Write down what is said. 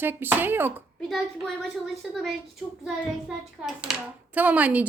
Bir şey yok. Bir dahaki boyama challenge'da da belki çok güzel renkler çıkar sana. Tamam anneciğim.